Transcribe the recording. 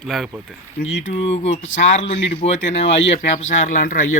లేకపోతే ఇటు సార్లు ఇటు పోతేనేమో అయ్యే పేప సార్లు అంటారు, అయ్యే.